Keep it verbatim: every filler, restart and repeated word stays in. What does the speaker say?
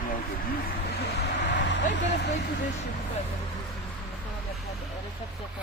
No i teraz no i później się recepcja.